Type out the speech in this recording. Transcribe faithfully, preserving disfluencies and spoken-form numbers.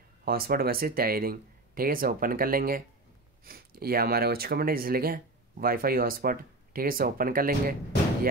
Hotspot versus tethering, ठीक है। इसे ओपन कर लेंगे। ये हमारा हो चुका है, जिसे लिखे वाईफाई हॉटस्पॉट, ठीक है। इसे ओपन कर लेंगे। ये।